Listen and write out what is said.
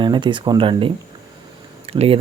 తీసుకొని రండి. లేదా.